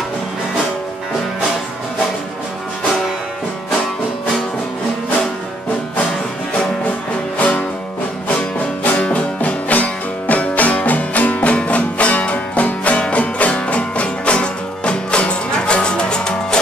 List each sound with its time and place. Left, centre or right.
7.3 s music: left